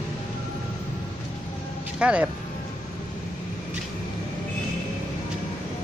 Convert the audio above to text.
Khá đẹp.